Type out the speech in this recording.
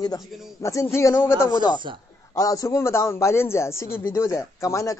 ꯅꯆꯤꯟ ꯊꯤꯒꯅꯨꯒ ꯇꯧꯕꯗꯣ꯫ ꯑꯁꯤꯒꯨꯝꯕ ꯚꯥꯏꯔꯦꯜꯁꯦ, ꯁꯤꯒꯤ ꯚꯤꯗꯤꯑꯣꯁꯦ ꯀꯃꯥꯏꯅ?